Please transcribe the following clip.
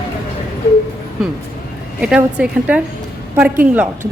এটা হচ্ছে এখানটার parking lot.